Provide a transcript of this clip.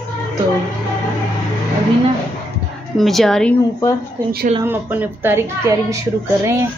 तो अभी ना मैं जा रही हूँ ऊपर, तो इंशाल्लाह हम अपन इफ्तारी की तैयारी भी शुरू कर रहे हैं।